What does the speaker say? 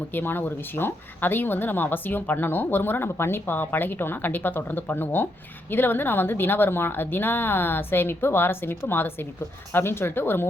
முக்கியமான ஒரு விஷயம். அதையும் வந்து நம்ம அவசியம் பண்ணணும். ஒரு முறை நம்ம பண்ணி பழகிட்டோம்னா கண்டிப்பாக தொடர்ந்து பண்ணுவோம். இதில் வந்து நான் வந்து தின சேமிப்பு, வார சேமிப்பு, மாத சேமிப்பு அப்படின்னு சொல்லிட்டு ஒரு